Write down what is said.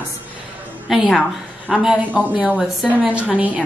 Anyhow, I'm having oatmeal with cinnamon, honey, and